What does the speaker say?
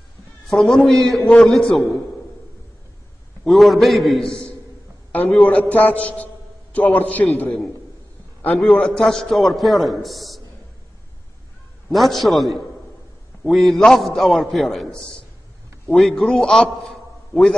From when we were little, we were babies, and we were attached to our children, and we were attached to our parents. Naturally, we loved our parents. We grew up with